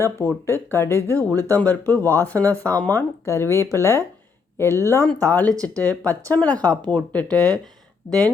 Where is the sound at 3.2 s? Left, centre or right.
Left.